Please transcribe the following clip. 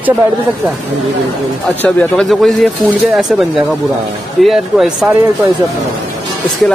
अच्छा बैठ भी सकता है? हाँ जी बिल्कुल। अच्छा भैया, तो देखो ये फूल के ऐसे बन जाएगा पूरा। ये एयर टॉयज, सारे एयर टॉयज है अपने। इसके।